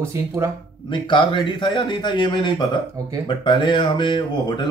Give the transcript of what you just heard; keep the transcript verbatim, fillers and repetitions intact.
वो सीन पूरा? नहीं, कार रेडी था या नहीं था ये मैं नहीं पता। ओके। बट पहले हमें वो होटल।